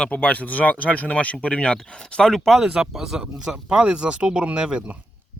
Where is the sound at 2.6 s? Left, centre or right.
Centre.